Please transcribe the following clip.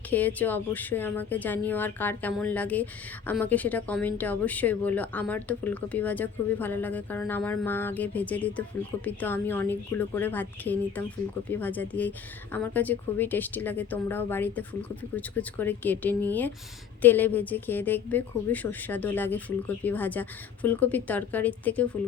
খেয়েছো অবশ্যই আমাকে জানিও, আর কার কেমন লাগে আমাকে সেটা কমেন্টে অবশ্যই বলো। আমার তো ফুলকপি ভাজা খুবই ভালো লাগে, কারণ আমার মা আগে ভেজে দিত ফুলকপি, তো আমি অনেকগুলো করে ভাত খেয়ে নিতাম ফুলকপি ভাজা দিয়েই। আমার কাছে খুবই টেস্টি লাগে। তোমরাও বাড়িতে ফুলকপি কুচকুচ করে কেটে নিয়ে তেলে ভেজে খেয়ে দেখবে, খুবই সুস্বাদু লাগে ফুলকপি ভাজা। ফুলকপির তরকারির থেকে।